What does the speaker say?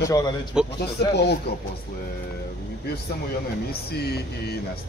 Što si se povukao posle? Bio si samo u jednoj emisiji i nestao.